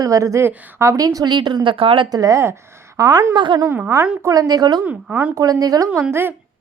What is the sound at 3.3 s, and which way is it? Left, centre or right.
Speech, right.